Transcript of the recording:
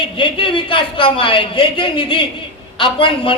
जे जे विकास काम आहे, जे जे निधी आपण.